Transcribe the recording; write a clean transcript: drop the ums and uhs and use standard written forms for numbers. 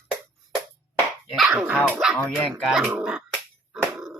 แย่งกันเข้า เอาแย่งกัน